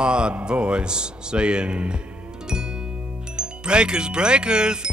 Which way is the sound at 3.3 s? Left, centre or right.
Right.